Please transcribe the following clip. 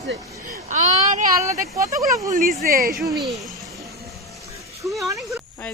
আরে আল্লাহ, দেখ কতগুলো ফুল নিছে সুমি। সুমি অনেকগুলো।